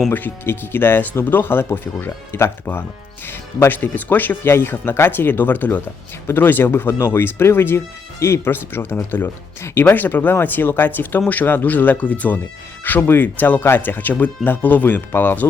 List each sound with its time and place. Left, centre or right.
0.1 s speech: left